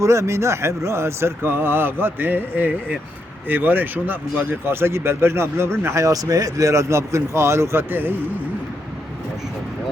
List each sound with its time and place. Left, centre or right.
0.0 s speech: right
6.0 s speech: right